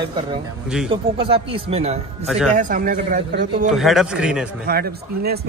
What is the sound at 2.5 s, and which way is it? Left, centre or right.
A man's voice, right.